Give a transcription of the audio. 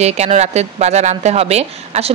কেন রাতে বাজার আনতে হবে। আসলে।